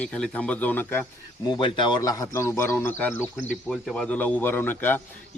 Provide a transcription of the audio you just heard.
खाली थांबत जाऊ नका. मोबाईल टावरला हात लावून उभा राहू नका. लोखंडी पोलच्या बाजूला उभा राहू नका.